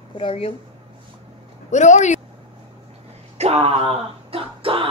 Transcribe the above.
What are you? What are you? Gah! Gah! Gah!